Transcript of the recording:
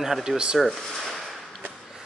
How to do a syrup.